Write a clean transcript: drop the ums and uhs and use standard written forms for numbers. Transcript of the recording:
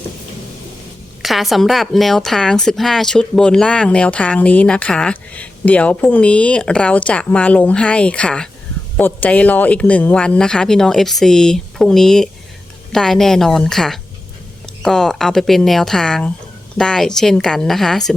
ค่ะสำหรับแนวทาง 15 ชุดบนล่างแนวทางนี้นะคะ เดี๋ยวพรุ่งนี้เราจะมาลงให้ค่ะ อดใจรออีกหนึ่งวันนะคะ พี่น้อง FC พรุ่งนี้ได้แน่นอนค่ะ ก็เอาไปเป็นแนวทางได้เช่นกันนะคะ